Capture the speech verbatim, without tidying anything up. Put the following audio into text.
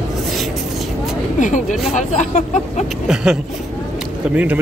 ད མིང.